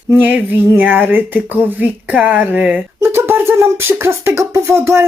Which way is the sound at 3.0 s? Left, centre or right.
Right.